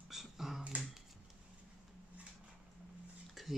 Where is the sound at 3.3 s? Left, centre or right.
Centre.